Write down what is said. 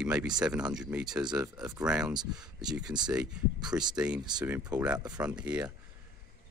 Maybe 700 metres of grounds. As you can see, pristine swimming pool out the front here.